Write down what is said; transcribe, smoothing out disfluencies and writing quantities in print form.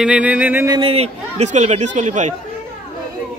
नहीं नहीं नहीं नहीं नहीं, डिस्क्वालीफाई डिस्क्वालीफाई।